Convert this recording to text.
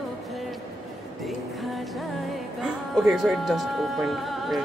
Okay, so it just opened.